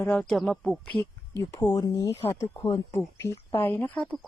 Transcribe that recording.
เราจะมาปลูกพริกอยู่โพนนี้ค่ะทุกคนปลูกพริกไปนะคะทุก